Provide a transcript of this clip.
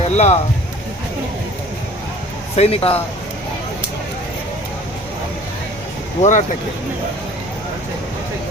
ಎಲ್ಲ ಸೈನಿಕ ಹೋರಾಟಕ್ಕೆ.